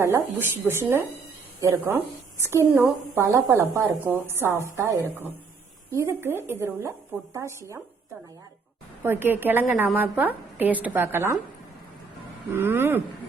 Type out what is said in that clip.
நல்லா புஷ் புஷ்னு இருக்கும். ஸ்கின்னும் பளபளப்பாக இருக்கும், சாஃப்டாக இருக்கும். இதுக்கு இதில் உள்ள பொட்டாசியம் துணையாக இருக்கும். ஓகே, கிழங்கு நாம இப்போ டேஸ்ட் பார்க்கலாம்.